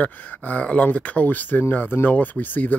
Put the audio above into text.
Along the coast in the north, we see the